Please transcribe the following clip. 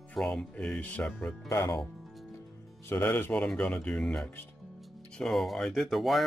from a separate panel. So that is what I'm gonna do next. So I did the wire.